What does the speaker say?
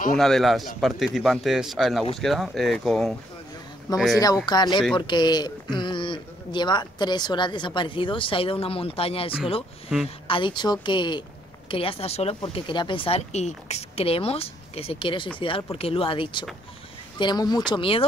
Una de las participantes en la búsqueda con... Vamos a ir a buscarle porque lleva 3 horas desaparecido, se ha ido a una montaña él solo. Ha dicho que quería estar solo porque quería pensar y creemos que se quiere suicidar porque lo ha dicho. Tenemos mucho miedo.